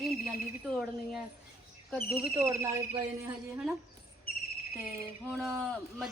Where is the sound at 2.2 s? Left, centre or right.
Centre.